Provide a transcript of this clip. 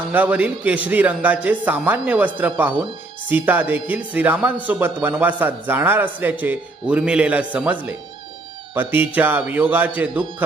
अंगावरील केशरी रंगाचे सामान्य वस्त्र पाहून सीता देखील श्रीरामांसोबत वनवासात जाणार असल्याचे उर्मिलेला समजले. पतीच्या वियोगाचे दुःख.